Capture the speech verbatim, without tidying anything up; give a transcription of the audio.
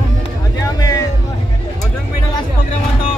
આજે અમે બજરંગભાઈનો last programme હતો.